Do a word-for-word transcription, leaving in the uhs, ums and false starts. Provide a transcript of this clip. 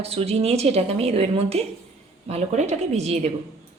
সুজি নিয়েছি, এটাকে আমি এই দইয়ের মধ্যে ভালো করে এটাকে ভিজিয়ে দেবো।